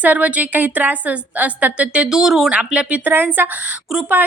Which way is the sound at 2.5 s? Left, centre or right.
Right.